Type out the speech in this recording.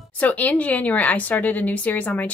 So in January, I started a new series on my